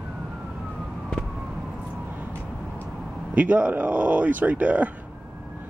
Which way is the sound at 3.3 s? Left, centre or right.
Right.